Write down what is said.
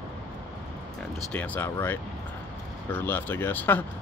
And just dance out right. Or left, I guess.